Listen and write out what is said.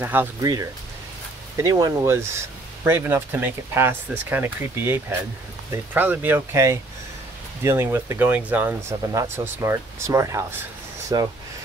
A house greeter. If anyone was brave enough to make it past this kind of creepy apehead, they'd probably be okay dealing with the goings-ons of a not-so-smart smart house. So.